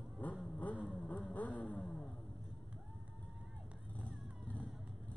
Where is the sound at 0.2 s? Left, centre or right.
Left.